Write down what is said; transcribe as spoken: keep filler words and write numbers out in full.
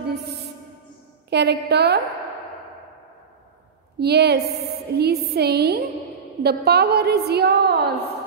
This character? Yes, he is saying the power is yours.